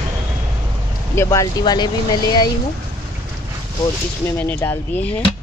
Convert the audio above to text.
ये बाल्टी वाले भी मैं ले आई हूँ और इसमें मैंने डाल दिए हैं।